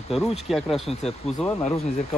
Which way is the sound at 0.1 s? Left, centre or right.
Centre.